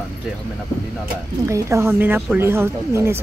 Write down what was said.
Nqis rau hauv Minneapolis, hauv Minnesota.